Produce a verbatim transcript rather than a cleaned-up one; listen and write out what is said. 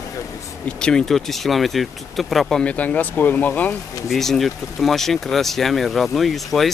ikki ming to'rt yuz kilometr yurib turibdi. Propan, metan gaz qo'yilmagan. Benzin yurib turibdi mashina, краска ham родной yuz foiz.